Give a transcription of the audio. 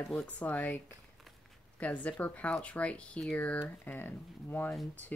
It looks like it's got a zipper pouch right here and 1,